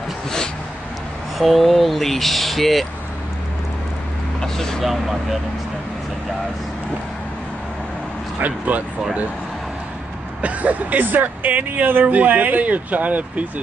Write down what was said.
Holy shit. I should have gone with my gut instinct and said, guys. I butt farted. Is there any other way? Dude, good thing you're China piece of